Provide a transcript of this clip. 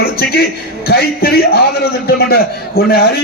வளர்ச்சிக்கு கைத்தறி ஆதரவு திட்டம் என்ற உன்னை.